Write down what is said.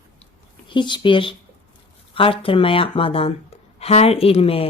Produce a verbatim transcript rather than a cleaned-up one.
Hiçbir arttırma yapmadan her ilmeğe.